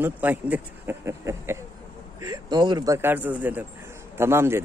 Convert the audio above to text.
Unutmayın dedim. Ne olur bakarsınız dedim. Tamam dedi.